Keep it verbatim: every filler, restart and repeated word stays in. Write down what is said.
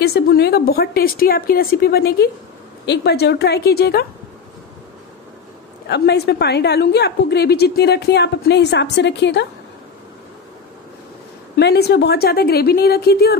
से भुनिएगा, बहुत टेस्टी आपकी रेसिपी बनेगी। एक बार जरूर ट्राई कीजिएगा। अब मैं इसमें पानी डालूंगी। आपको ग्रेवी जितनी रखनी है आप अपने हिसाब से रखिएगा। मैंने इसमें बहुत ज़्यादा ग्रेवी नहीं रखी थी और।